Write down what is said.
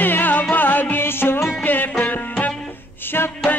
يا باقي شوف كيف الحب شط.